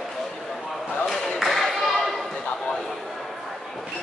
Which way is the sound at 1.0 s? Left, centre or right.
Centre.